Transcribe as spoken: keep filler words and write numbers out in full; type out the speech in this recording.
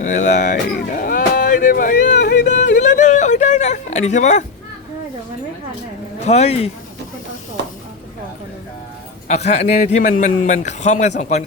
ไม่เป็นไรได้ได้ไหมอะให้ได้ได้ได้เอาให้ได้นะ อันนี้ใช่ปะ ใช่เดี๋ยวมันไม่ทันอ่ะ เฮ้ย คนเอาสองเอาสองคน เอาค่ะเนี่ยที่มันมันมันคล่อมกันสองคน